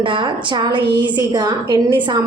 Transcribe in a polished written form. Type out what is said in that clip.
చాలా ఈజీగా ఎన్ని.